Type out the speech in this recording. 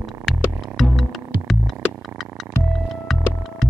(no speech)